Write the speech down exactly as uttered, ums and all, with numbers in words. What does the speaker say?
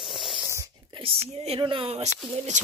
हेर्नु न, अस्ति मैले।